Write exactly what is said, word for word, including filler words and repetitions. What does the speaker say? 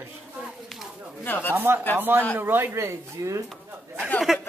No, that's, that's I'm on, I'm on not... the roid rage, dude. I know, but